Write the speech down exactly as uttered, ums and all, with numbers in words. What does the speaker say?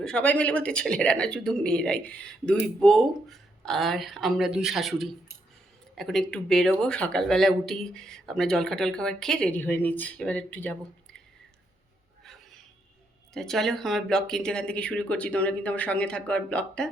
সবাই মিলে বলতে ছেলেরা না, শুধু মেয়েরাই, দুই বউ আর আমরা দুই শাশুড়ি। এখন একটু বেরোবো। সকালবেলা উঠি আমরা জলখাবার টলখাবার খেয়ে রেডি হয়ে নিচ্ছি, এবার একটু যাব। তা চলো, আমার ব্লগ কিন্তু এখান থেকে শুরু করছি, তোমরা কিন্তু আমার সঙ্গে থাকো আর ব্লগটা।